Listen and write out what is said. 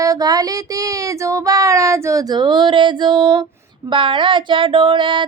घालिती जू बाळा जुजू रे जू. बाळाच्या डोळ्यात.